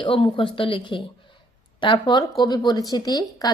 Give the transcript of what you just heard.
ও মুখস্থ লিখি। তারপর কবি পরিচিতি।